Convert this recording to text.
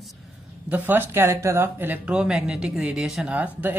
The first character of electromagnetic radiation are the